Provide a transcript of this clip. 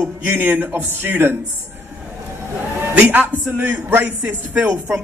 Union of Students. The absolute racist filth from